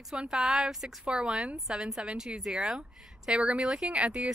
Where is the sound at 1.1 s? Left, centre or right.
Centre.